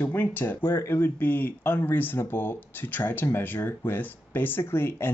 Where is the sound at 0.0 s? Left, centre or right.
Left.